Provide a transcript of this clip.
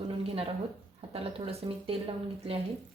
बनवून घेणार आहोत. हाताला थोडंसं मी तेल लावून घेतले आहे.